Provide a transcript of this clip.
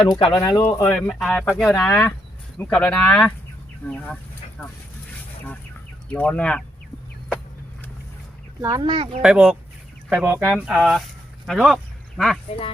หนูกลับแล้วนะลูกเอ้ยป้าแก้วนะหนูกลับแล้วนะ ร้อนนะ ร้อนมากเลย ไปบอกกัน นายกมา เวลา